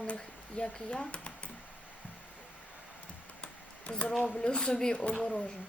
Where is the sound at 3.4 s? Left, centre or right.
Left.